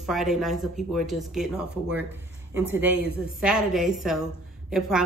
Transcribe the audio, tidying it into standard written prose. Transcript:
Friday night, so people are just getting off of work. And today is a Saturday, so they're probably